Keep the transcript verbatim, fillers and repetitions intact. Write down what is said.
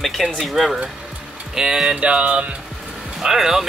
McKenzie River. And um, I don't know,